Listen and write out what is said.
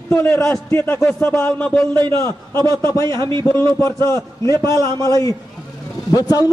राष्ट्रियताको सवालमा बोल्दैन। अब तपाईँ हामी बोल्नुपर्छ, नेपाल आमालाई बचाउनु।